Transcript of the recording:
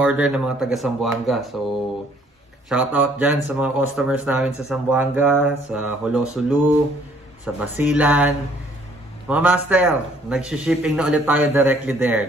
Order ng mga taga Zamboanga. So, shout out dyan sa mga customers namin sa Zamboanga, sa Jolo Sulu, sa Basilan. Mga master, nagsishipping na ulit tayo directly there.